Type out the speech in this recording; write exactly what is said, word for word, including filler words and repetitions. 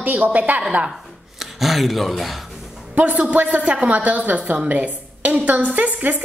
Digo, petarda. Ay, Lola. Por supuesto, sea como a todos los hombres. Entonces, ¿crees que